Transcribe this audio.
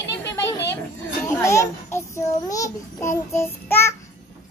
Name be my name? My name is Yumi Francesca.